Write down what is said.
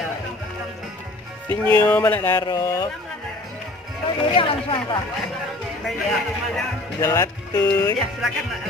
Senyum, anak daro. Gelato. Ya, silakan.